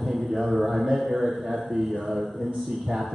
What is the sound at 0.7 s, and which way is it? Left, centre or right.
Mantra, centre.